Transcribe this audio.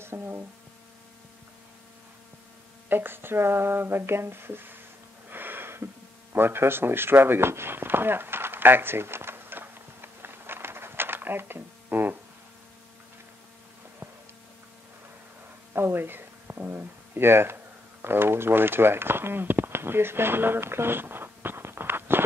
Personal extravagances. My personal extravagance? Yeah. Acting. Acting. Mm. Always. Yeah, I always wanted to act. Mm. Do you spend a lot of clothes?